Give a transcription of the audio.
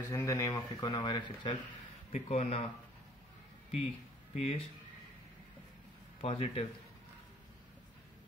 In the name of Picornavirus itself, Picorna, P is positive.